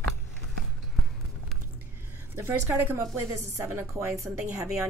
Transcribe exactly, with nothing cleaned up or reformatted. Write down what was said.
The first card I come up with is the Seven of Coins, something heavy on